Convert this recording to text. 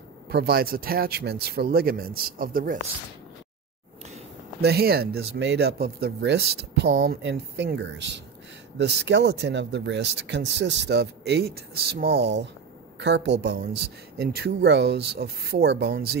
Provides attachments for ligaments of the wrist. The hand is made up of the wrist, palm, and fingers. The skeleton of the wrist consists of 8 small carpal bones in 2 rows of 4 bones.